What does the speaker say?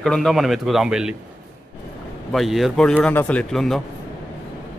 ఎక్కడుందో మనం వెతుకుదాం వెళ్ళి. బా ఎయిర్పోర్ట్ చూడండి అసలు ఎట్లుందో.